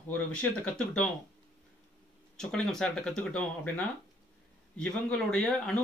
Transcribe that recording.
ஒரு விஷயத்தை கற்றுக்கிட்டோம், சொக்கலிங்கம் சார்கிட்ட கற்றுக்கிட்டோம் அப்படின்னா இவங்களுடைய